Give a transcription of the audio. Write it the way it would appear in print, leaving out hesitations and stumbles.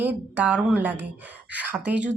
দারুণ লাগে। সাথে যদি।